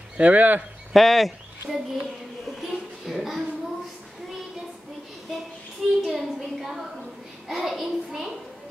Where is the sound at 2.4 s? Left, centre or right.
Centre.